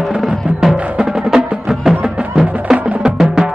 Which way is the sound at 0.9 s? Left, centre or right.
Centre.